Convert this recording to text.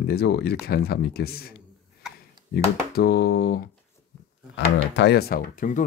내줘 이렇게 하는 사람이 있겠어요. 이것도 안 다이아사우 경도.